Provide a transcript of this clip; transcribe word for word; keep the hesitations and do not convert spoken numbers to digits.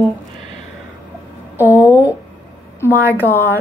Oh my god.